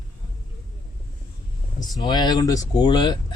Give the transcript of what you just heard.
snow ആയതുകൊണ്ട് school,